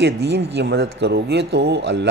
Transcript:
के दीन की मदद करोगे तो अल्लाह।